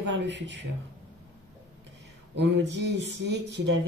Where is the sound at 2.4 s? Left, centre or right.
Right.